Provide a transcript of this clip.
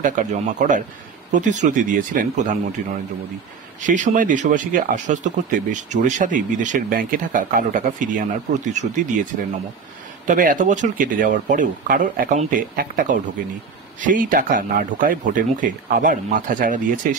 টাকা জমা করার প্রতিশ্রুতি দিয়েছিলেন প্রধানমন্ত্রী নরেন্দ্র মোদী। সেই সময় দেশবাসীকে আশ্বস্ত করতে বেশ জোরের সাথেই বিদেশের ব্যাংকে থাকা কালো টাকা ফিরিয়ে আনার প্রতিশ্রুতি দিয়েছিলেন নমো। তবে এত বছর কেটে যাওয়ার পরেও কারোর অ্যাকাউন্টে এক টাকাও ঢোকেনি। সেই টাকা না ঢোকায় ভোটের মুখে আবার মাথাচাড়া দিয়েছে।